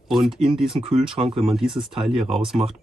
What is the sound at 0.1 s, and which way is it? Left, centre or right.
Speech, centre.